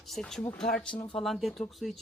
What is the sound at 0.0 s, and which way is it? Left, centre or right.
A woman's voice, centre.